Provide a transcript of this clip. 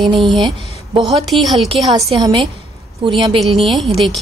नहीं है, बहुत ही हल्के हाथ से हमें पूरियां बेलनी है। ये देखिए।